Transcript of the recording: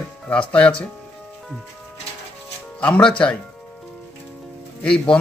রাস্তায় আছে। আমরা চাই এই।